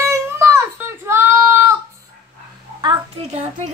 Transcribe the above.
Monster Trucks! Active.